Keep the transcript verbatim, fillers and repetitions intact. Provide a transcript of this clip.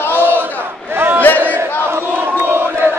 عودة ليلة أبوكم.